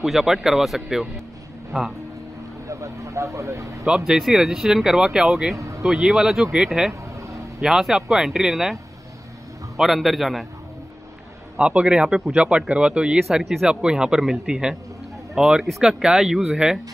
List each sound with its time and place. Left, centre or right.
0.0 s speech: centre
2.7 s speech: right
4.2 s speech: centre
5.6 s vehicle: right
5.9 s speech: centre
6.9 s vehicle: right
7.6 s speech: centre
9.8 s speech: centre
11.5 s speech: centre
13.4 s speech: centre
13.7 s speech: centre